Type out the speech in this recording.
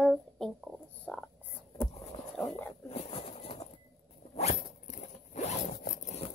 Ankle socks. So yeah.